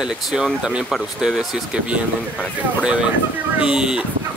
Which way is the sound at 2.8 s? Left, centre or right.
Right.